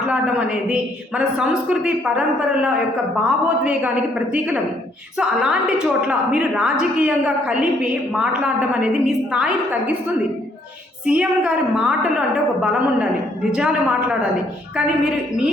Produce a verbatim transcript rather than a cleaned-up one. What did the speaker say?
మాట్లాడడం అనేది మన సంస్కృతి పరంపరల యొక్క భావోద్వేగానికి ప్రతీకలవి. సో అలాంటి చోట్ల మీరు రాజకీయంగా కలిపి మాట్లాడడం అనేది మీ స్థాయిని తగ్గిస్తుంది. సీఎం గారి మాటలు అంటే ఒక బలం ఉండాలి, నిజాలు మాట్లాడాలి. కానీ మీరు మీ.